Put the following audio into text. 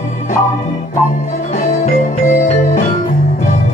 (no speech)